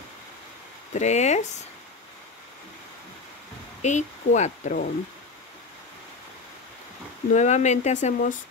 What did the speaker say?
3 y 4. Nuevamente hacemos